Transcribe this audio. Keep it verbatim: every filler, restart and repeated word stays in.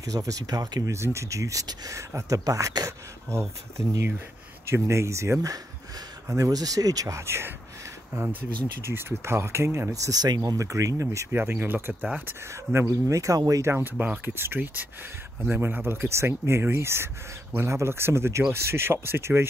Because obviously parking was introduced at the back of the new gymnasium and there was a surcharge, and it was introduced with parking, and it's the same on the green, and we should be having a look at that. And then we'll make our way down to Market Street, and then we'll have a look at Saint Mary's. We'll have a look at some of the shop situation.